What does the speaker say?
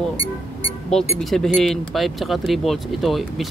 Volt, ibig sabihin 5 tsaka 3 volts. Ito, ibig